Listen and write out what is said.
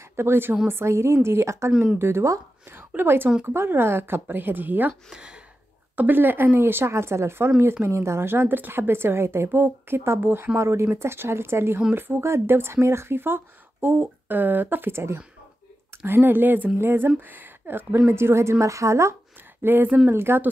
إذا بغيتيهم صغيرين ديري أقل من deux doigts، ولا بغيتيهم كبار كبري. هذه هي. قبل انايا شعلت على الفرن 180 درجه، درت الحبات تاوعي يطيبوا، كي طابو حماروا لي من تحت شعلت عليهم من الفوق، داو تحميره خفيفة وطفيت عليهم. هنا لازم قبل ما ديروا هذه المرحلة لازم الكاطو.